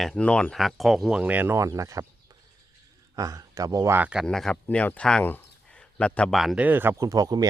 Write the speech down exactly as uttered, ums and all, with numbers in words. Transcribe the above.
นอนหักข้อห่วงแน่นอนนะครับ อ่ากับว่ากันนะครับ แนวทาง รัฐบาลเด้อครับ คุณพ่อคุณแม่